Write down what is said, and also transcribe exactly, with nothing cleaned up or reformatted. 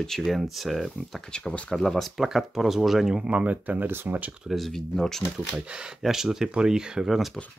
Więc taka ciekawostka dla Was. Plakat po rozłożeniu. Mamy ten rysuneczek, który jest widoczny tutaj. Ja jeszcze do tej pory ich w żaden sposób